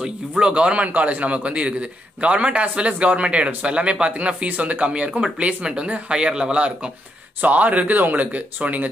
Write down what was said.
இவ்வளோ government college நமக்கு வந்து இருக்குது. Government as well as government aided. So எல்லாமே பார்த்தீங்கன்னா ஃபீஸ் வந்து கம்மியாக இருக்கும், பட் பிளேஸ்மெண்ட் வந்து ஹையர் லெவலாக இருக்கும். ஸோ 6 இருக்குது உங்களுக்கு. ஸோ நீங்கள்